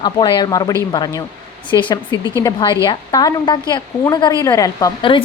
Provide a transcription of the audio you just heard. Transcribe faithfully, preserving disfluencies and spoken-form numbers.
അപ്പോൾ അയാൾ മറുപടിയും പറഞ്ഞു. ശേഷം സിദ്ദിഖിന്റെ ഭാര്യ താനുണ്ടാക്കിയ കൂണുകറിയിലൊരൽപ്പം.